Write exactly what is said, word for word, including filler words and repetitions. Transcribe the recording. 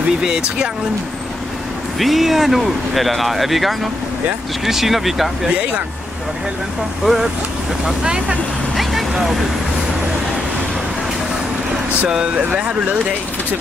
Vi er ved Trianglen. Vi er nu. Eller nej, er vi i gang nu? Ja. Du skal lige sige, når vi er i gang. Vi er i gang. Radikale Venstre? Øh, Nej, tak. Nej, tak. Okay. Så hvad har du lavet i dag, for eksempel?